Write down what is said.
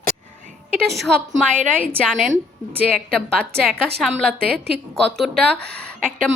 এটা সব মায়েরাই জানেন যে একটা বাচ্চা একা সামলাতে ঠিক কতটা একটা।